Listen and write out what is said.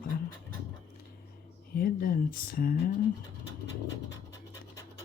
1C.